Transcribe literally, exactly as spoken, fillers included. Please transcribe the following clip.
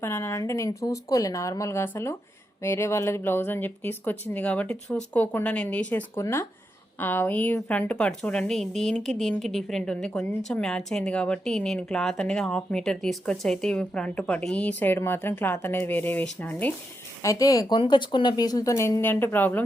అని అంటే నేను చూసుకోలే నార్మల్గా, అసలు వేరే వాళ్ళది బ్లౌజ్ అని చెప్పి తీసుకొచ్చింది కాబట్టి చూసుకోకుండా నేను తీసేసుకున్న. ఈ ఫ్రంట్ పార్ట్ చూడండి, దీనికి దీనికి డిఫరెంట్ ఉంది, కొంచెం మ్యాచ్ అయింది కాబట్టి నేను క్లాత్ అనేది హాఫ్ మీటర్ తీసుకొచ్చి అయితే ఈ ఫ్రంట్ పార్ట్ ఈ సైడ్ మాత్రం క్లాత్ అనేది వేరే వేసిన అండి. అయితే కొనుక్కొచ్చుకున్న పీసులతో ఏంటంటే ప్రాబ్లం.